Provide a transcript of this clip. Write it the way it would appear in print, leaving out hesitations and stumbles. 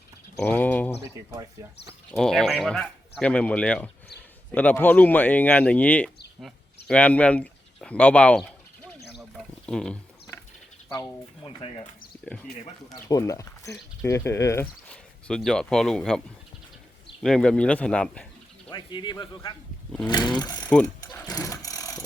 โอ้ มันได้ถือคอยเสีย โอ้ แก้ใหม่หมดละ แก้ใหม่หมดแล้ว ระดับพ่อลุงมาเองงานอย่างนี้ งานเบา งานเบา ๆอืม ๆเป่ามุ่นใส่กับขี่ไหนวัตถุครับ พุ่นอ่ะ สุดยอดพ่อลุงครับ เรื่องแบบนี้แล้วถนัด ไว้ขี่ดีเบอร์สุครับ อืมพุ่น